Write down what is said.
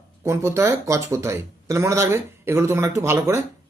কোন প্রত্যয়ে? কচ প্রত্যয়ে। তাহলে মনে থাকবে, এগুলো তোমরা একটু ভালো করে।